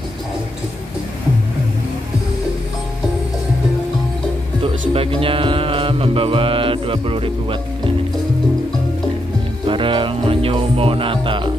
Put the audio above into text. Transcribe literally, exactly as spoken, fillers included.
Untuk speknya membawa dua puluh ribu watt ini. Ini barang New Monata.